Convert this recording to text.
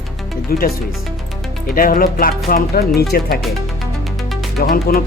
দুইটা সুইচ। এটা হলো প্ল্যাটফর্মটা নিচে থাকে, যখন কোনো।